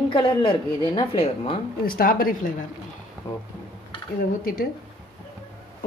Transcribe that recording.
Pink கலரில் இருக்குது. இது என்ன ஃப்ளேவர்மா? இது strawberry flavour. Okay. இதை ஊற்றிட்டு.